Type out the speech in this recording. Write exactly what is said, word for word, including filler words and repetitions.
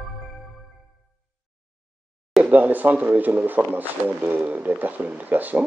Dans les centres régionaux de formation de, des personnels d'éducation.